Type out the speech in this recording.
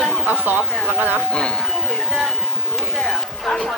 เอาซอสแล้วก็นะ อืม